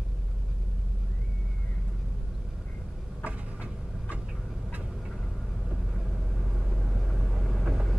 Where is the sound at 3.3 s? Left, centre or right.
Right.